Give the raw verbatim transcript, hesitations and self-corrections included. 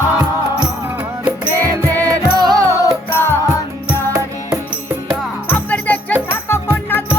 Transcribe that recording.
প্রেমের কান্ডারি। ভাবের দেশে থাকো কন্যা।